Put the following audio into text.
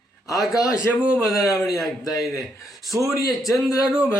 ಆಕಾಶವೂ ಬದಲಾವಣೆ ಆಗ್ತಾ ಇದೆ, ಸೂರ್ಯ ಚಂದ್ರರು.